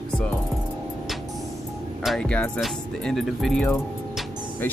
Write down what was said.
So, all right, guys, that's the end of the video. Make